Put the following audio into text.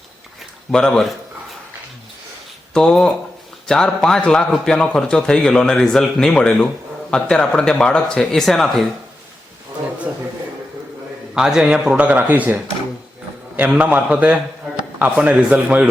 બરાબર. તો 4-5 લાખ રૂપિયાનો ખર્ચો થઈ ગયેલો અને રિઝલ્ટ નહીં મળેલું. અત્યારે આપણે ત્યાં બાળક છે, એ શેનાથી? આજે અહીંયા પ્રોડક્ટ રાખી છે, એમના મારફતે આપણને રિઝલ્ટ મળ્યું.